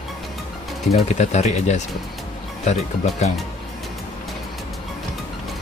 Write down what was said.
Tinggal kita tarik aja, tarik ke belakang.